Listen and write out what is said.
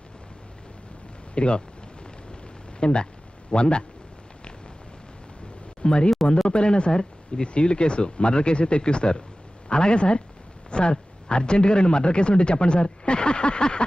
ఇదిగో ఇందా 100. మరి 100 రూపాయలైనా సార్? ఇది civil case, murder case అయితే ఎక్కిస్తారు. అలాగే సార్. సార్, అర్జెంటుగా 2 మర్డర్ కేసులు ఉంటే చెప్పండి సార్.